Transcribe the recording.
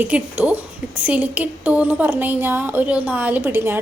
ഇട്ടു. മിക്സിയിലേക്ക് ഇട്ടു എന്ന് പറഞ്ഞു കഴിഞ്ഞാൽ ഒരു 4 പിടി ഞാൻ.